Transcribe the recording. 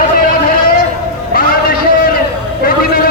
বাংলাদেশের।